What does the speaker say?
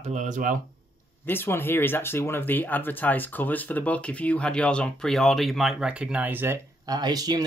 Below as well. This one here is actually one of the advertised covers for the book. If you had yours on pre-order, you might recognise it. I assume